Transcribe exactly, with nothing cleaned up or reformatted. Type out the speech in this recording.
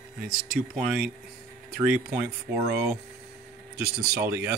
It's two point three point four oh. Just installed it yesterday.